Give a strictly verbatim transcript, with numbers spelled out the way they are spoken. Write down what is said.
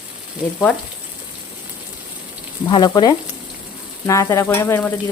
এরপর ভালো করে নাড়াচাড়া করে নেবো। এর মধ্যে দিয়ে।